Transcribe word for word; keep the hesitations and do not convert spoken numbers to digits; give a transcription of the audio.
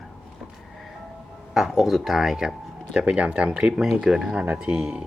อ่ะองค์สุดท้ายครับ จะพยายามทำคลิปไม่ให้เกิน ห้า นาที